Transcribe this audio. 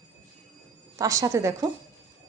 তার সাথে দেখো।